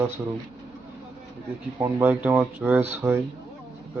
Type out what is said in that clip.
Showroom. দেখি কোন বাইকটা আমার চয়েস হয়। সেটা।